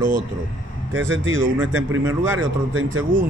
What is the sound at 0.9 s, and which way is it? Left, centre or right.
Speech, right.